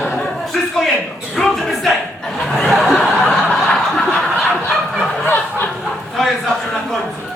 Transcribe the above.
Wszystko jedno. Grunt, żeby zdechł. To jest zawsze na końcu.